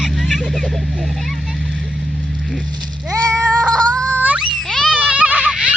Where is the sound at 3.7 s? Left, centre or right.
Left.